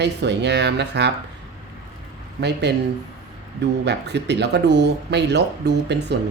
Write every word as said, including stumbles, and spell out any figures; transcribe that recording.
ให้สวยงามนะครับ ไม่เป็น ดูแบบคือติดแล้วก็ดูไม่รกดูเป็นส่วน